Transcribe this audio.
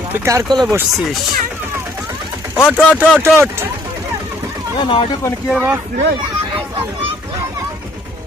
তুই কার কোলে বসছিস? ওট ওট ওট ওট। না, এটা কোন কি?